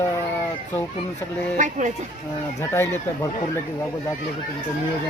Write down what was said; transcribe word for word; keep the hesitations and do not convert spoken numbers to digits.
चौकून सगळे अं, झटायले तर भरपूर लगे जागो जागले की तुमचं नियोजन.